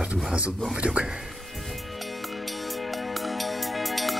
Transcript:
Ruházatban vagyok.